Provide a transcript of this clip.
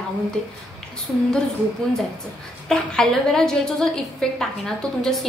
लावून ते सुंदर झोपून जायचं. त्या ॲलोवेरा जेलचा जो इफेक्ट आहे ना, तो तुमच्या स्किन.